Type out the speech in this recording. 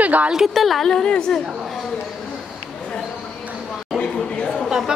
गाल कितना लाल हो रहे हैं उसे। पापा।